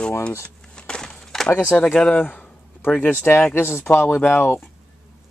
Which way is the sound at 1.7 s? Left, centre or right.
Left.